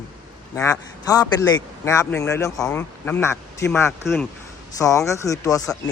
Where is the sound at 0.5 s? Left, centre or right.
Centre.